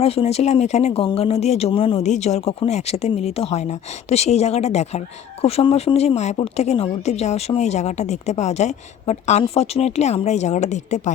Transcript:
আমরা শুনেছিলাম এখানে গঙ্গা নদী আর যমুনা নদীর জল কখনো একসাথে মিলিত হয় না, তো সেই জায়গাটা দেখার। খুব সম্ভব শুনেছি মায়াপুর থেকে নবদ্বীপ যাওয়ার সময় এই জায়গাটা দেখতে পাওয়া যায়, বাট আনফর্চুনেটলি আমরা এই জায়গাটা দেখতে পাই।